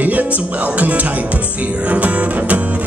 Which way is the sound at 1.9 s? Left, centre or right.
Right.